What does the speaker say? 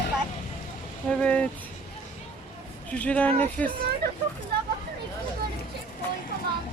Evet. Cüceler nefis. Bunlar da çok güzel. Bakın içine böyle bir şey koy falan.